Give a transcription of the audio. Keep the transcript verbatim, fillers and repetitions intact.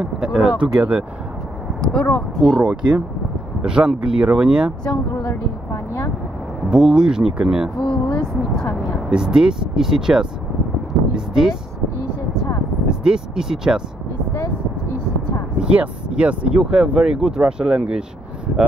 Uh, together. Уроки. Уроки. Жонглирование. Жонглирование. Булыжниками. Булыжниками. Здесь и сейчас. Здесь и сейчас. Здесь и сейчас. Здесь и сейчас. Yes, yes, you have very good Russian language.